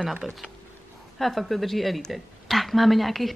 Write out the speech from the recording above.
Natoč. Hele, fakt to drží Ellie teď. Tak, máme nějakých